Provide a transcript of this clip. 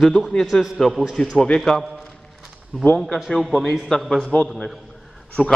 Gdy duch nieczysty opuści człowieka, błąka się po miejscach bezwodnych,